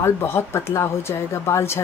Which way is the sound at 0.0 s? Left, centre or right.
Left.